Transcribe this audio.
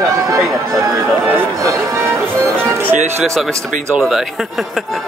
Mr. Bean episode really does that. He literally looks like Mr. Bean's holiday.